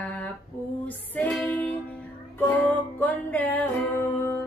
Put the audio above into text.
Kapuse Kokondao.